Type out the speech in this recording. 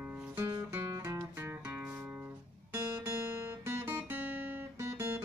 (no speech)